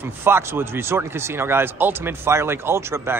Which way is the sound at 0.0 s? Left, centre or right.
Centre.